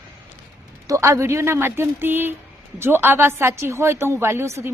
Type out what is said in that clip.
તો આ વિડીયોના માધ્યમથી જો આ વાત સાચી હોય તો હું વાલીઓ સુધી.